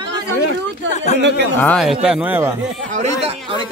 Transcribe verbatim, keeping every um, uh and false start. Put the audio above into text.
Ah, esta es nueva. Ahorita, ahorita.